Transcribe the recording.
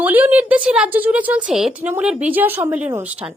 দলীয় নির্দেশে রাজ্য জুড়ে চলছে তৃণমূলের বিজয় সম্মেলন অনুষ্ঠান।